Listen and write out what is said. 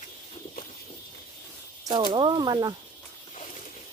Txaus lawm mas no.